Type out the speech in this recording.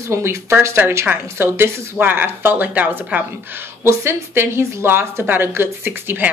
When we first started trying, so this is why I felt like that was a problem. Well, since then, he's lost about a good 60 pounds.